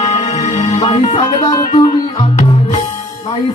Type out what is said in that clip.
नाही सांगणार तुम्ही आता रे, नाही.